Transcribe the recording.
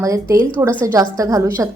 तेल थोडंसं जास्त घालू शकता.